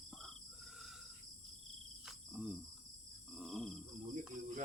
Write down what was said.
Mbune.